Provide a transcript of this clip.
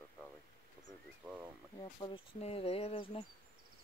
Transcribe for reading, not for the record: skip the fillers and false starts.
Probably. We'll do this well, aren't we? Yeah, but it's near there, isn't it?